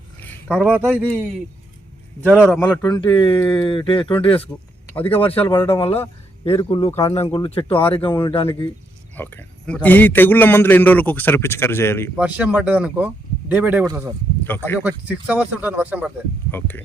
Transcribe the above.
తర్వాత ఇది జలోర మళ్ళీ 20 డేస్కు అధిక వర్షాలు పడడం వల్ల ఏరుకుళ్ళు, కాండంకుళ్ళు, చెట్టు ఆరోగ్యం ఉండటానికి. ఓకే. ఈ తెగుళ్ళ మందులు ఎన్ని రోజులకు ఒకసారి పిచికారీ చేయాలి? వర్షం పడ్డది అనుకో, day by day కొడతా సార్. అది ఒక 6 అవర్స్ ఉంటుంది వర్షం పడితే. ఓకే.